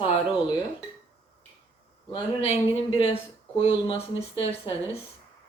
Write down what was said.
Sarı oluyor. Bunların renginin biraz koyu olmasını isterseniz.